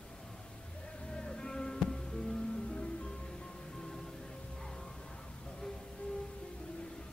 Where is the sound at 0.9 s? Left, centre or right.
Centre.